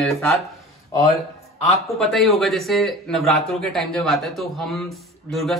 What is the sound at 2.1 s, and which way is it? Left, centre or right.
Speech, centre.